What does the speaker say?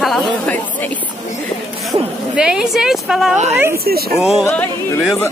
Falar oi. Vem, gente, falar oi. Oi, beleza?